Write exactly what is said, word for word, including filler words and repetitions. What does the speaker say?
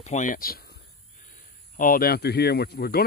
Plants all down through here, and we're, we're gonna